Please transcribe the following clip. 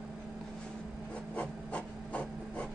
(no speech)